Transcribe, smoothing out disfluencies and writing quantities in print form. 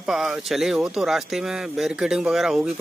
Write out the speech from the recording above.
आप चले हो तो रास्ते में बैरिकेडिंग वगैरह होगी?